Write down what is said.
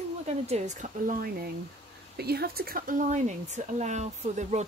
What we're going to do is cut the lining, but you have to cut the lining to allow for the rod.